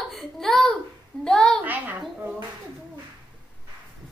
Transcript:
No! No! I have proof. Go Open the door.